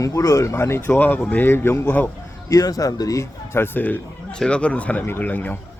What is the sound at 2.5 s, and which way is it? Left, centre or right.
Speech, left.